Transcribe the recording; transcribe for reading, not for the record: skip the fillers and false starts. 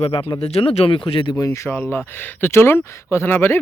আপনাদের জন্য জমি খুঁজে দিব ইনশাআল্লাহ। তো চলুন কথা না বাড়িয়ে।